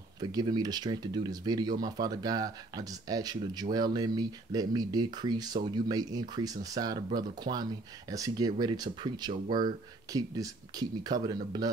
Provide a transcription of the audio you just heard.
For giving me the strength to do this video, my Father God. I just ask you to dwell in me. Let me decrease so you may increase inside of Brother Quammie as he get ready to preach your word. Keep me covered in the blood.